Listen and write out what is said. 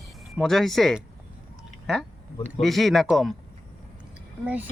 মজা হয়েছে? হ্যাঁ, বেশি না কম? বেশি।